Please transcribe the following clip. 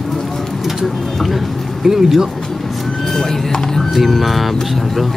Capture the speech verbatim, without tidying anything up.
Ini video. Lima besar doang.